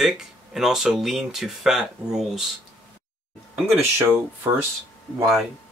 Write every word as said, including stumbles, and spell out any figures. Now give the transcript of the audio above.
Thick and also lean to fat rules. I'm going to show first why.